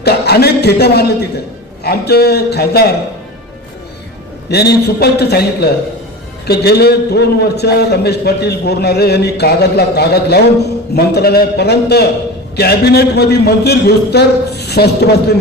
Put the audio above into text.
तर अनेक खेटा मारले तिथे. आमचे खासदार यांनी स्पष्ट सांगितलं की गेले 2 वर्ष रमेश पाटील बोरनारे यांनी कागदला कागद लावून मंत्रालयापर्यंत कॅबिनेटमध्ये मंजूर घेऊन तर स्वस्त बसले.